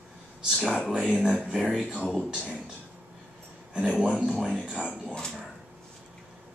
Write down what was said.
Scott lay in that very cold tent, and at one point it got warmer.